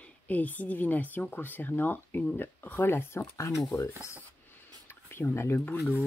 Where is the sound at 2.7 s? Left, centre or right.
Left.